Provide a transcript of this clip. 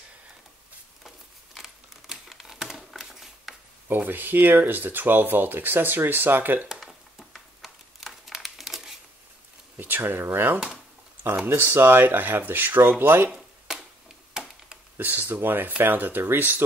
Over here is the 12 volt accessory socket. Let me turn it around. On this side I have the strobe light. This is the one I found at the Restore.